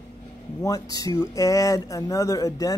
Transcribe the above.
Want to add another addendum.